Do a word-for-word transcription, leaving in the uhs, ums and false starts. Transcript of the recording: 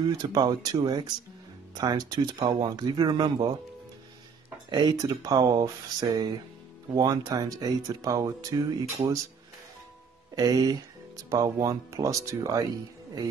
To the power two x times two to the power one, because if you remember, a to the power of, say, one times a to the power two equals a to the power one plus two, that is a.